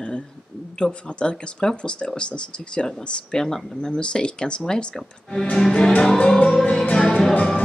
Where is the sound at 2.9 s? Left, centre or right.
Centre.